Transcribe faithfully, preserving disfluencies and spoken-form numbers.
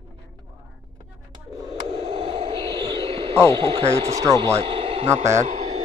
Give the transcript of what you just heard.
Oh, okay, it's a strobe light. Not bad.